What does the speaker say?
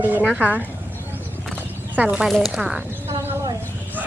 ดีนะคะ ใส่ลงไปเลยค่ะ กำลังอร่อย